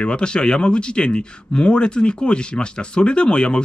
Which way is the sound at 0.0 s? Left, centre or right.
Left.